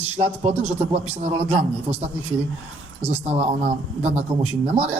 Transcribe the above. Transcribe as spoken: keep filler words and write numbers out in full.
Ślad po tym, że to była pisana rola dla mnie. W ostatniej chwili została ona dana komuś innemu, ale ja